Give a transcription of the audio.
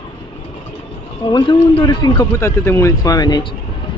Unde ar fi încăput atât de mulți oameni aici?